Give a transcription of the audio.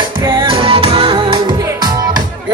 Quero mais.